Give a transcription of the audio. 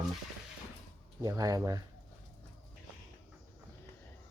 เดี๋ยวใครเอามา